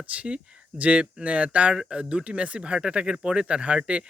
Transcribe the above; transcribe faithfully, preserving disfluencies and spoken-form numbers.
যে তার দুটি ম্যাসিভ হার্ট অ্যাটাকের পরে তার হার্টে।